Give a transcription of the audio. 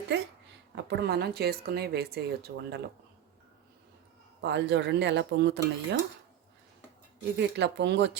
అయితే అప్పుడు మనం చేసుకునే వేసేయచ్చు ఉండలు. పాలు చూడండి ఎలా పొంగుతున్నాయో. ఇది ఇట్లా పొంగు.